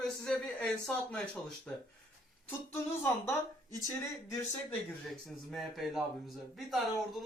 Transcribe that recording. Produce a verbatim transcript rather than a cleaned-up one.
Ve size bir ense atmaya çalıştı. Tuttuğunuz anda içeri dirsekle gireceksiniz M H P'li abimize. Bir tane vurduğunuz.